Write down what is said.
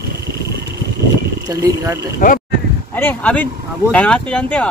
चल ठीक है, काट दे। अरे अभी शहनवाज को जानते हो?